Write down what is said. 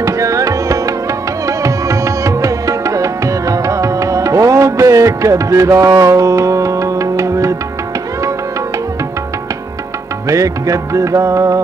जाने बेकदरा। ओ बेकदरा बेकदरा।